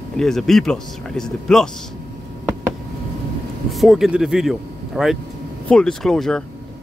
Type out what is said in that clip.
And there's a B plus, right? This is the plus. Before we get into the video, all right, full disclosure,